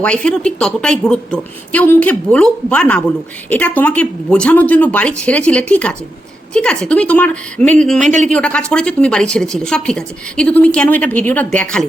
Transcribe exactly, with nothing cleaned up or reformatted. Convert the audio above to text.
ওয়াইফেরও ঠিক ততটাই গুরুত্ব। কেউ মুখে বলুক বা না বলুক, এটা তোমাকে বোঝানোর জন্য বাড়ি ছেড়েছিলে, ঠিক আছে, ঠিক আছে, তুমি তোমার মেন্টালিটি ওটা কাজ করেছে, তুমি বাড়ি ছেড়েছিলে, সব ঠিক আছে, কিন্তু তুমি কেন এটা ভিডিওটা দেখালে?